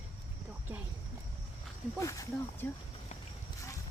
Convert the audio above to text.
ดอกใหญ่ เห็นปุ่นดอกเยอะ